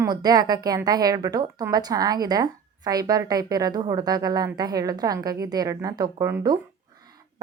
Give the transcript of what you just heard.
ಮುದ್ದೆ ಹಾಕೋಕ್ಕೆ ಅಂತ ಹೇಳಿಬಿಟ್ಟು ತುಂಬ ಚೆನ್ನಾಗಿದೆ. ಫೈಬರ್ ಟೈಪ್ ಇರೋದು, ಹೊಡೆದಾಗಲ್ಲ ಅಂತ ಹೇಳಿದ್ರು. ಹಂಗಾಗಿ ಇದೆರಡನ್ನ ತೊಗೊಂಡು.